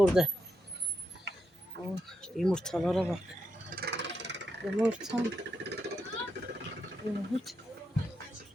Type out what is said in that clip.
Burada. Oh, yumurtalara bak. Yumurta. Evet.